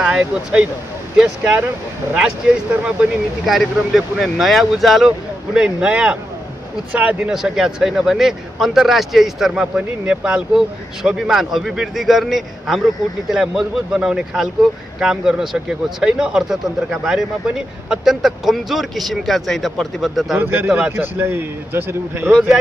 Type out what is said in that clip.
आएको छैन। त्यसकारण राष्ट्रिय स्तरमा पनि नीति कार्यक्रमले कुनै नयाँ उज्यालो, कुनै नयाँ उत्साह दिन सकेका छैन भने अन्तर्राष्ट्रिय स्तरमा पनि नेपालको स्वाभिमान अभिवृद्धि गर्ने, हाम्रो कूटनीतिलाई मजबुत बनाउने खालको काम गर्न सकेको छैन। अर्थतन्त्रका बारेमा पनि अत्यन्त कमजोर किसिमका चाहिँ त प्रतिबद्धताहरू व्यक्त भएको छ। रोजगारी।